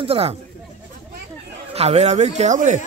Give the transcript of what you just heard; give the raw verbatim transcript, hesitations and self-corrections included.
Entra. A ver, a ver, que hable.